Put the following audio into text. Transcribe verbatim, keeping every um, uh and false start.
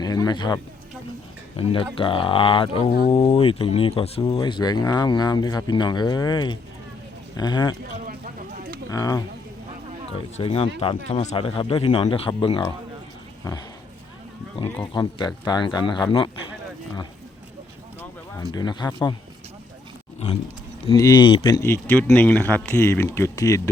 เห็นไหมครับ บรรยากาศ โอ้ย ตรงนี้ก็สวยสวยงามงามเลยครับพี่น้องเอ้ย นะฮะ เอา ก็สวยงามตามธรรมชาตินะครับเด้อพี่น้องเด้อครับเบิ่งเอา อ่ะ เบิ่งก็ความแตกต่างกันนะครับเนาะ อ่ะ อ่าดูนะครับผม อ่านี่เป็นอีกจุดหนึ่งนะครับ ที่เป็นจุดที่